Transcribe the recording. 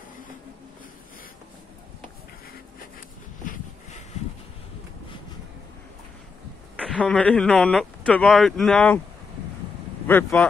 Coming on up the road now with that.